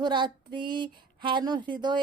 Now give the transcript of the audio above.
রাত্রি হেন হৃদয়ে।